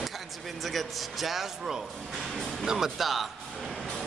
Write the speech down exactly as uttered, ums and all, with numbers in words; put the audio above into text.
看这边这个 Jazz Roll 那么大。